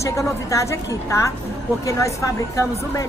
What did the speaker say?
Chega novidade aqui, tá? Porque nós fabricamos o melhor.